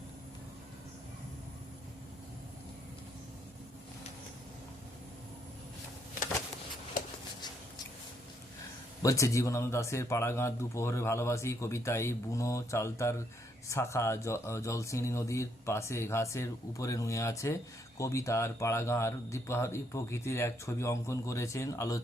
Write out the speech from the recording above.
বলছে জীবনানন্দ দাশের পাড়াগাঁর দুপহরে ভালোবাসি কবিতায় বুনো চালতার শাখা জলসিঁড়ি নদীর পাশে ঘাসের উপরে নুয়ে আছে। কবি তার পাড়াগাঁর দ্বিপাহাড়ি প্রকৃতির এক ছবি অঙ্কন করেছেন।